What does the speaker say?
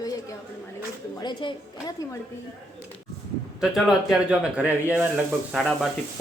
જોઈએ કે આપણે મારી વસ્તુ મળે છે કે નથી મળતી. તો ચલો, અત્યારે જો અમે ઘરે આવી આવ્યા ને લગભગ 12:30થી.